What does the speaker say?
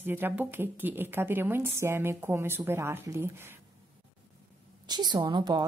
Dei trabocchetti e capiremo insieme come superarli. Ci sono poi